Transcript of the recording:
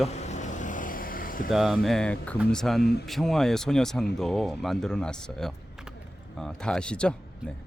그 다음에 금산 평화의 소녀상도 만들어 놨어요. 다 아시죠? 네.